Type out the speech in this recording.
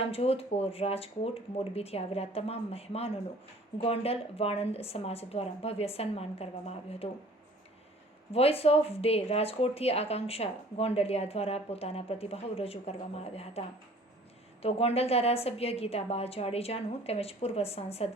જામજોધપુર, રાજકોટ, મોરબીથી આવેલા તમામ મહેમાનોનું ગોંડલ વાણંદ સમાજ દ્વારા ભવ્ય સન્માન કરવામાં આવ્યું હતું. Voice of day રાજકોટથી આકાંક્ષા ગોંડલિયા દ્વારા પોતાના પ્રતિભાવ રજૂ કરવામાં આવ્યા હતા. તો ગોંડલ ધારાસભ્ય ગીતાબા જાડેજાનું તેમજ પૂર્વ સાંસદ.